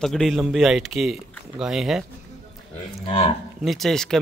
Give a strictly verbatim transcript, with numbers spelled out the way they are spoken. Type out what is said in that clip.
तगड़ी लंबी हाइट की गाय है। नीचे इसके।